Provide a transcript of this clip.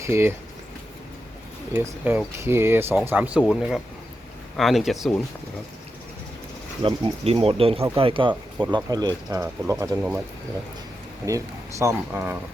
SLK 230นะครับ R 170นะครับ แล้วรีโมทเดินเข้าใกล้ก็ปลดล็อกให้เลยปลดล็อกอัตโนมัตินะครับอันนี้ซ่อม